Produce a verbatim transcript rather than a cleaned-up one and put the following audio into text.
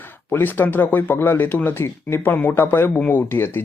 Police તંત્ર કોઈ પગલાં લેતું નથી ની પણ મોટા પાયે બૂમો ઉઠી હતી.